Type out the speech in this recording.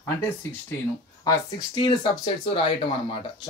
అంటే 16. ఆ 16 సబ్సెట్స్ రాయటం అనమాట.